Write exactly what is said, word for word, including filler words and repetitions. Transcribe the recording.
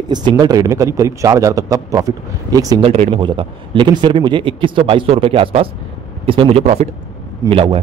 इस single trade में करीब करीब चार हज़ार तक का प्रॉफिट एक सिंगल ट्रेड में हो जाता, लेकिन फिर भी मुझे इक्कीस सौ बाईस सौ रुपये के आसपास इसमें मुझे प्रॉफिट मिला हुआ है।